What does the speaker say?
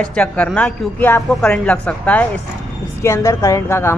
Check करना, क्योंकि आपको करंट लग सकता है। इसके अंदर करंट का काम।